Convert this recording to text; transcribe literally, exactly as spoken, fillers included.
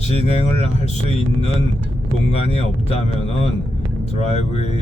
진행을 할 수 있는 공간이 없다면은 driveway.